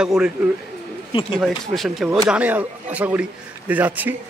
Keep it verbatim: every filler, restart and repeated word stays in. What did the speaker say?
করে কী হয় এক্সপ্রেশন কেমন, ও জানে আশা করি যে যাচ্ছি।